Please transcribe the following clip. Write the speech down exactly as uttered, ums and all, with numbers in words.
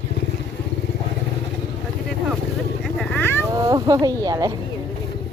เขาจะได้ถอกขึ้นอ้าว โอ้ยอะไร